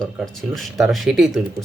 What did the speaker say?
দরকার ছিল, তারা সেটাই তৈরি করছে।